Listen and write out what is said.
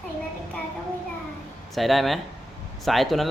ใส่นาฬิกาก็ไม่ได้ ใส่ได้ไหม สายตัวนั้น